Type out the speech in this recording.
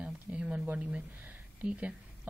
आपकी human body में, ठीक है।